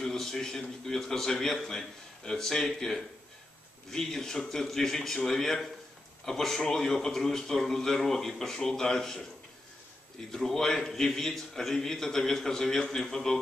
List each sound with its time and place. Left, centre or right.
0.0 s a man's voice: centre
10.3 s a man's voice: centre